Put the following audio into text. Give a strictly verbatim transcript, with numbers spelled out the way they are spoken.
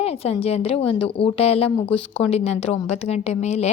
ಸಂಜೆ ಅಂದರೆ ಒಂದು ಊಟ ಎಲ್ಲ ಮುಗಿಸ್ಕೊಂಡಿದ ನಂತರ ಒಂಬತ್ತು ಗಂಟೆ ಮೇಲೆ.